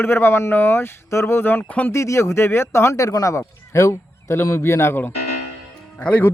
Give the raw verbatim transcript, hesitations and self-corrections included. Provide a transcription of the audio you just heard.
করবে বাবার নস, তোর বউ যখন খন্তি দিয়ে ঘুতেবে তখন টের কোনা পাবো। হেউ, তাহলে মুই বিয়ে না করো। খালি।